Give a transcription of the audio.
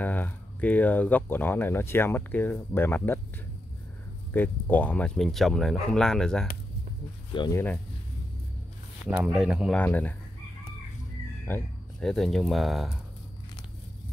Cái gốc của nó này nó che mất cái bề mặt đất. Cái cỏ mà mình trồng này nó không lan được ra, kiểu như này, nằm đây là không lan rồi này. Đấy, thế thì nhưng mà.